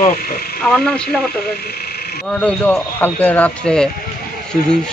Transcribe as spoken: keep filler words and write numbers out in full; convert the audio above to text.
আমার নাম শিলা ভট্টাচার্য। ঘটনাটা হইল, কালকে রাত্রে চুরি।